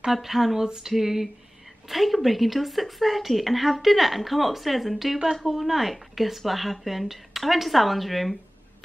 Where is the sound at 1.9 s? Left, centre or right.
Centre.